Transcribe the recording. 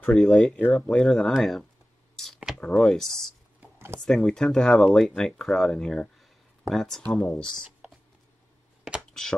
Pretty late. You're up later than I am. Royce. This thing, we tend to have a late night crowd in here. Mats Hummels.